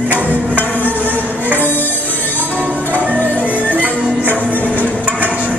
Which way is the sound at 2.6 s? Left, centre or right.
Right.